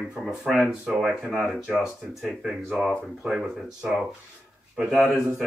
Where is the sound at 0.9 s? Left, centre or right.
Centre.